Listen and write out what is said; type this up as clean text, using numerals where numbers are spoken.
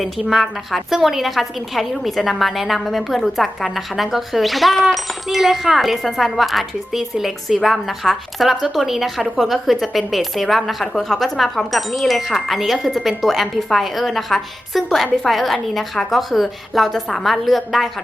ที่มากนะคะ ซึ่งวันนี้นะคะสกินแคร์ที่ลูกหมีจะนำมาแนะนำให้เพื่อนๆรู้จักกันนะคะ นั่นก็คือทาดานี่เลยค่ะ เรียกสั้นๆว่า Artistry Select Serum นะคะสำหรับเจ้าตัวนี้นะคะ ทุกคนก็คือจะเป็น base serum นะคะทุกคนเขาก็จะมาพร้อมกับนี่เลยค่ะ อันนี้ก็คือจะเป็นตัว Amplifier นะคะ ซึ่งตัว Amplifier อันนี้นะคะ ก็คือเราจะสามารถเลือกได้ค่ะ